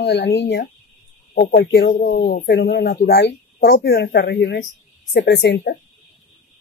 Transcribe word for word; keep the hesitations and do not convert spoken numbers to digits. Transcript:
De la Niña o cualquier otro fenómeno natural propio de nuestras regiones se presenta.